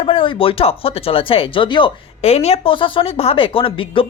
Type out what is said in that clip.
ওই বৈঠক হতে চলেছে। যদিও এই নিয়ে প্রশাসনিকভাবে কোনো বিজ্ঞপ্তি।